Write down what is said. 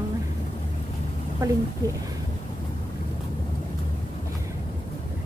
Palengke.